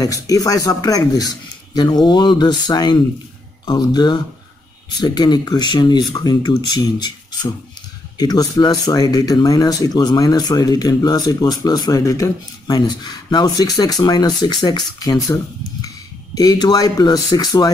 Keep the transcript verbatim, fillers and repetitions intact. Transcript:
X. If I subtract this, then all the sign of the second equation is going to change. So it was plus, so I had written minus, it was minus, so I had written plus, it was plus, so I had written minus. Now six x minus six x cancel, eight y plus six y.